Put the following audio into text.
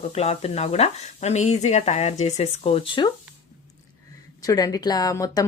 ఒక క్లాత్ ఉన్నా కూడా మనం ఈజీగా తయారు చేసేసుకోవచ్చు. చూడండి, ఇట్లా మొత్తం.